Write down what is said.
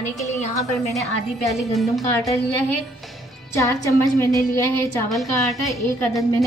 के लिए यहाँ पर मैंने आधी प्याली गंदम का आटा लिया है, 4 चम्मच मैंने लिया है चावल का आटा, एक अदद मैंने।